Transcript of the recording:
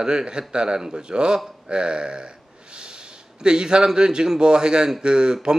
했다라는 거죠. 예. 근데 이 사람들은 지금 뭐 하여간 그